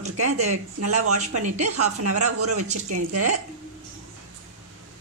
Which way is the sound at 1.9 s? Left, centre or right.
Right.